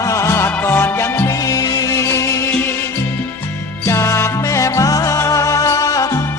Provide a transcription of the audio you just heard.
ติก่อนยังมี จากแม่มา